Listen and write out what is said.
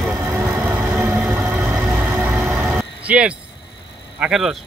Cheers. আখের রস।